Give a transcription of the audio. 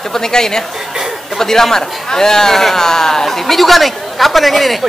Cepet nikahin ya. Cepet dilamar. Ya, ini juga nih. Kapan yang ini nih?